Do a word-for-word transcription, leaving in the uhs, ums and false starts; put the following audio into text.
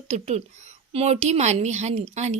तुटून मोठी मानवी हानी आणि.